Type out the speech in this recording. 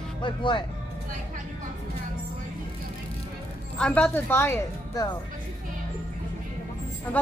Like what? Like how you walk around the store, you can go back in the dressing room. I'm about to buy it though. But you can't. I'm about